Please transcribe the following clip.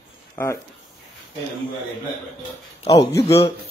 All right. Oh, you good.